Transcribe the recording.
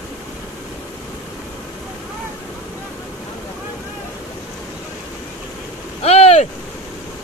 Hey!